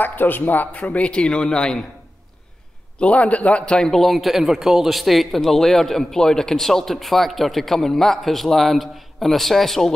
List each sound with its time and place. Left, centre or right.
0.0 s speech: left; by 1.9 s centre
3.0 s a man's voice: left; by 9.9 s centre